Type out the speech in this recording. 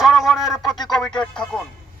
জনগণের প্রতি কমিটেড থাকুন।